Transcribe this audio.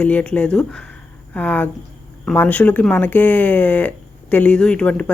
తెలియట్లేదు. మనుషులకి మనకే తెలీదు ఇటువంటి.